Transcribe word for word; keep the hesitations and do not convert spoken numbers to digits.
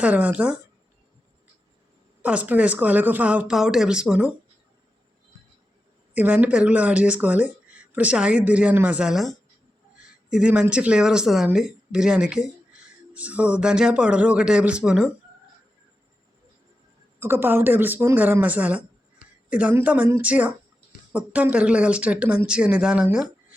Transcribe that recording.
తర్వాత పసుపు వేసుకోవాలి, ఒక పావు పావు టేబుల్ స్పూను. ఇవన్నీ పెరుగులో యాడ్ చేసుకోవాలి. ఇప్పుడు షాహీద్ బిర్యానీ మసాలా, ఇది మంచి ఫ్లేవర్ వస్తుందండి బిర్యానీకి. సో ధనియా పౌడరు ఒక టేబుల్ స్పూను, ఒక పావు టేబుల్ స్పూన్ గరం మసాలా. ఇదంతా మంచిగా మొత్తం పెరుగులో కలిసేటట్టు మంచిగా నిదానంగా.